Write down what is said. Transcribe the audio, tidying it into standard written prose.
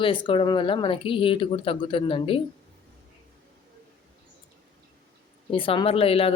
వేసుకోవడం వల్ల మనకి హీట్ కూడా తగ్గుతుందండి. ఈ సమ్మర్లో ఇలాగ.